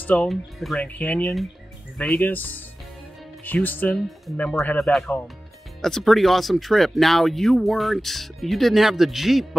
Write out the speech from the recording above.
The Grand Canyon, Vegas, Houston, and then we're headed back home. That's a pretty awesome trip. Now, you didn't have the Jeep,